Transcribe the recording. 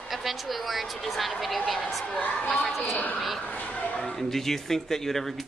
Eventually learn to design a video game in school. My friends have told me. And did you think that you would ever be